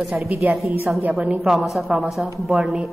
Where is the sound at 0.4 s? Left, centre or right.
Right.